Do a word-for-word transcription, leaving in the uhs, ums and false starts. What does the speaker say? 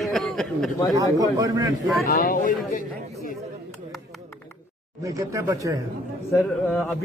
आपको परमानेंट किया। में कितने बच्चे हैं? सर अभी।